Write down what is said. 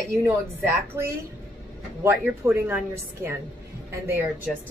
You know exactly what you're putting on your skin, and they are just